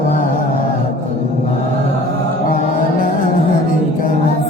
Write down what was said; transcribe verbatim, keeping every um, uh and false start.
আলাইকা।